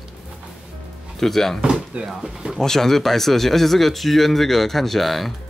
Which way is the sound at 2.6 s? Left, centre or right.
Centre.